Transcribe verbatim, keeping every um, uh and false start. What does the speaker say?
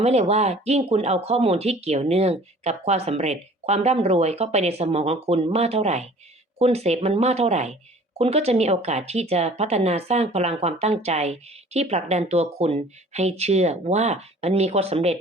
ไว้เลยว่ายิ่งคุณเอาข้อมูลที่เกี่ยวเนื่องกับความสำเร็จความร่ำรวยเข้าไปในสมองของคุณมากเท่าไหร่ คุณเสพมันมากเท่าไหร่ คุณก็จะมีโอกาสที่จะพัฒนาสร้างพลังความตั้งใจ ที่ผลักดันตัวคุณให้เชื่อว่ามันมีความสำเร็จ